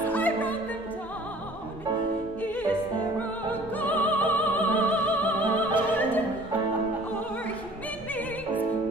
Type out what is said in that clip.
I wrote them down. Is there a God? Or human beings?